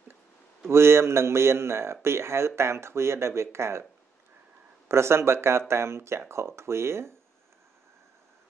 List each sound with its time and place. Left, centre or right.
0.7 s speech: right
4.8 s speech: right